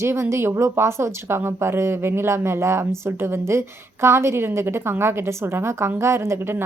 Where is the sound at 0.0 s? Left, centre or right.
Right.